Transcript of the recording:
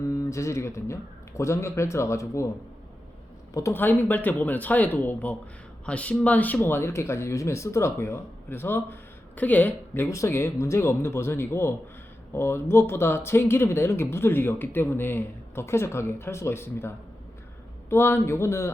재질이거든요. 고장력 벨트라 가지고 보통 타이밍 벨트 보면 차에도 뭐 한 10만, 15만 이렇게까지 요즘에 쓰더라고요. 그래서 크게 내구성에 문제가 없는 버전이고 무엇보다 체인 기름이나 이런 게 묻을 일이 없기 때문에 더 쾌적하게 탈 수가 있습니다. 또한 요거는